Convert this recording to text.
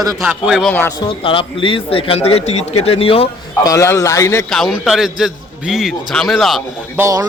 থাকো এবং আসো, তারা প্লিজ এখান থেকে টিকিট কেটে নিও, তাহলে আর লাইনে কাউন্টারের যে ভিড় ঝামেলা বা।